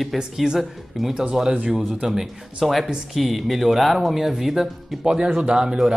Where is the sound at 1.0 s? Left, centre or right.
Centre.